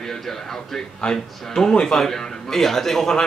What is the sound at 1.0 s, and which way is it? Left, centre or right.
Speech, left.